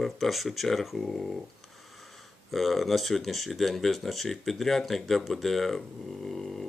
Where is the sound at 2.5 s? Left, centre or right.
Centre.